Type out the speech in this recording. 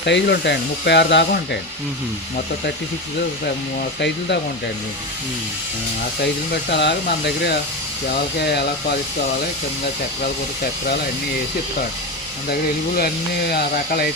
సైజులు ఉంటాయండి, 36 దాకా ఉంటాయండి. మొత్తం 36 సైజులు దాకా ఉంటాయండి మీకు. ఆ సైజులు బట్టి అలాగే మన దగ్గర ఎవరికి ఎలా పాలిష్ కావాలి, కింద చక్రాలు కూడా చక్రాలు అన్నీ వేసి ఇస్తాడు. మన దగ్గర ఎలుగులు అన్ని రకాల.